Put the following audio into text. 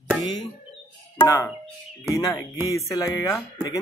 गी ना, गीना, गी इससे लगेगा लेकिन।